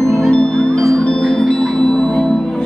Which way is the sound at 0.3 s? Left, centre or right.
Left.